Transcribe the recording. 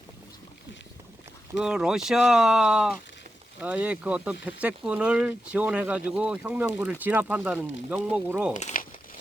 그 러시아의 그 어떤 백색군을 지원해가지고 혁명군을 진압한다는 명목으로.